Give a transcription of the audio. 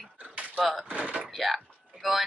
But yeah, we're going.